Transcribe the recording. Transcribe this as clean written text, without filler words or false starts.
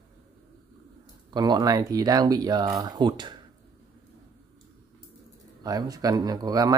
Còn ngọn này thì đang bị hụt. Đấy, chỉ cần có gamma.